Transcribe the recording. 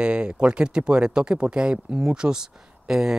Cualquier tipo de retoque, porque hay muchos.